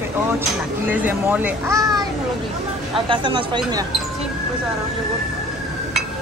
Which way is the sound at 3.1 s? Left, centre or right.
Centre.